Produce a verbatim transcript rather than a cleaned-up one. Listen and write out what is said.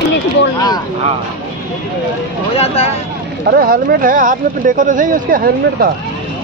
English बोलनी। हाँ, हो जाता है। अरे हेलमेट है हाथ में, देखो तो सही, उसके हेलमेट था।